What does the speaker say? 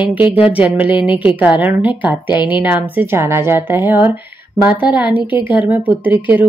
इनके घर जन्म लेने के कारण उन्हें कात्यायनी नाम से जाना जाता है और माता रानी के घर में पुत्री के रूप।